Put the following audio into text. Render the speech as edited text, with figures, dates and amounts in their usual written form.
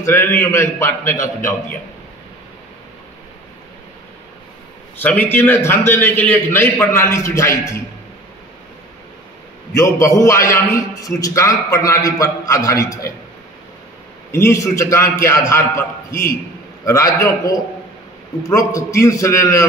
श्रेणियों में बांटने का सुझाव दिया। समिति ने धन देने के लिए एक नई प्रणाली सुझाई थी जो बहुआयामी सूचकांक प्रणाली पर आधारित है। इन्हीं सूचकांक के आधार पर ही राज्यों को उपरोक्त तीन श्रेणियों।